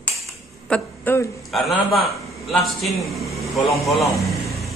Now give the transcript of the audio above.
Betul. Karena apa? Lascin bolong-bolong.